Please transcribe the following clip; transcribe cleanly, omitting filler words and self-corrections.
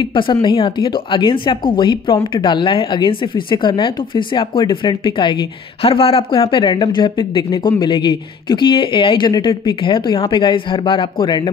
पसंद नहीं आती है तो अगेन से आपको वही प्रॉम्प्ट डालना है, अगेन से फिर से करना है, तो फिर से आपको डिफरेंट पिक आएगी। हर बार आपको यहाँ पे रैंडम जो है पिक देखने को मिलेगी, क्योंकि ये AI generated pick है। तो यहाँ पे गाइस हर बार आपको रैंडम।